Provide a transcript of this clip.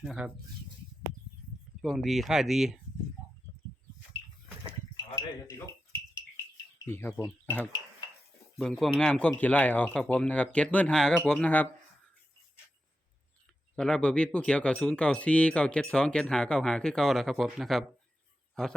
นะครับ ช่วงดีท่ายดี เอาได้อย่าติลูก นี่ครับผมนะครับ เบิ่งความงามความขี้ไล่เอาครับผมนะครับ75,000ครับผมนะครับ สำหรับเบอร์วิทย์ผู้เขียวกับ094-972-7595คือเก่าแล้วครับผมนะครับ เอา